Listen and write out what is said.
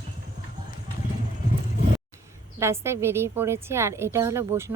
রাস্তায় বেরিয়ে পড়েছি। আর এটা হলো বৈষ্ণব।